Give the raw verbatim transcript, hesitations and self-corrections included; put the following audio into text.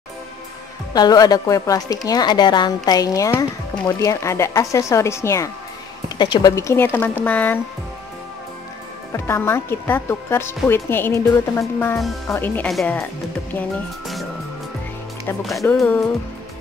Lalu ada kue plastiknya, ada rantainya, kemudian ada aksesorisnya. Kita coba bikin ya teman-teman. Pertama kita tukar spuitnya ini dulu teman-teman. Oh, ini ada tutupnya nih. Tuh. Kita buka dulu.